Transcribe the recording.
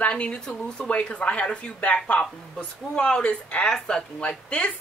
I needed to lose the weight because I had a few back problems. But screw all this ass sucking. Like, this